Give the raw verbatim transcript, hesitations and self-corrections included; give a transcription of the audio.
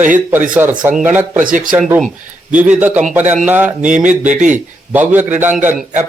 सहित परिसर, संगणक प्रशिक्षण रूम, विविध कंपन्यांना नियमित भेटी, भव्य क्रीडांगण.